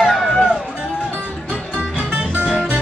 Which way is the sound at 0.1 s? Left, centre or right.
Centre.